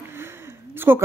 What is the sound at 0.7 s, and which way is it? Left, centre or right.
Speech, right.